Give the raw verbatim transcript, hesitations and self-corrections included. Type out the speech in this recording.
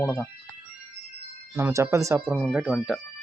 மூணு தான். நம்ம சப்பாத்தி சாப்பிட்றவங்காட்டி வந்துட்டேன்.